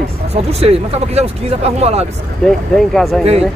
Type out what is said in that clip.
Só dos 6, mas acaba quiser uns 15 pra arrumar lá, viu? Tem em casa ainda, né?